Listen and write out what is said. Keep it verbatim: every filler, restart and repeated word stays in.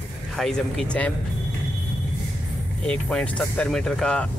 High jump की champ, एक point सत्तर मीटर का।